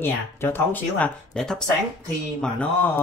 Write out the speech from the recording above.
Nhà cho thoáng xíu ha, để thắp sáng khi mà nó.